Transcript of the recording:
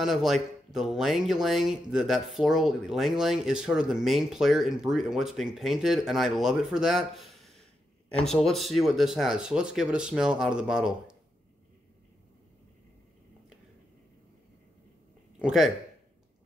Of like the Ylang Ylang, that floral Ylang Ylang is sort of the main player in Brut and what's being painted, and I love it for that. And so let's see what this has. So let's give it a smell out of the bottle. Okay.